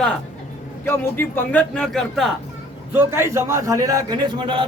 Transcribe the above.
किंवा मोठी पंगत न करता जो काही जमा झालेला गणेश मंडळात.